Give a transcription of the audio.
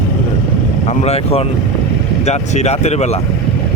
আমরা এখন যাচ্ছি রাতের বেলা।